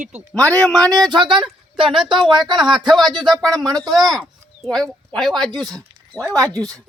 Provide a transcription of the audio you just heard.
તું. મારી માની છોકન, તને તો વાયકણ હાથે વાજ્યું છે, પણ મને તો ઓય ઓય વાજ્યું છે, ઓય વાજ્યું છે.